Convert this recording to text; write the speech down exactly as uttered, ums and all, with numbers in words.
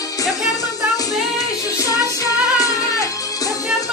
Eu quero mandar um beijo, Xaxá! Eu quero